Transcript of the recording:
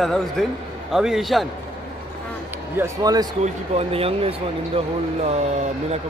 था उस दिन। अभी Ishan, yeah, smallest goalkeeper and the youngest one in the whole Minaco.